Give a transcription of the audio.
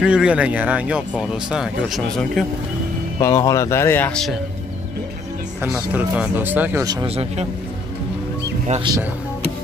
Yurgan ekan, rangi oppoq do'stlar, ko'rishimiz mumkin. Balon holatlari yaxshi. Tiniq turibman do'stlar, ko'rishimiz mumkin. Yaxshi.